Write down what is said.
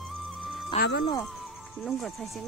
Abono nungkha thaising.